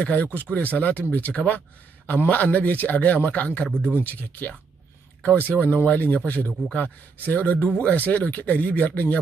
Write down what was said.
Ka yi kuskure, salatin bai cika ba, amma Annabi ya ce a gaya maka an karɓi dubun cikakkiya. Kawai sai wannan walin ya fashe da kuka, sai ya ɗauki 500 ɗin ya.